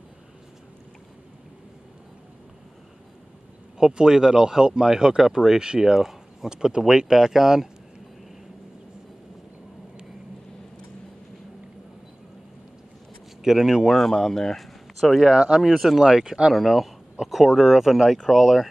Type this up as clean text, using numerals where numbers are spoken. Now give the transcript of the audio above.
Hopefully that'll help my hookup ratio. Let's put the weight back on. Get a new worm on there. So yeah, I'm using like, I don't know, a quarter of a nightcrawler.